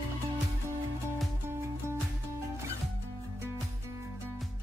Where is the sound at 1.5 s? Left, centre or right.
Centre.